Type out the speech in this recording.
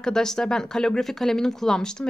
Arkadaşlar ben kaligrafi kalemini kullanmıştım.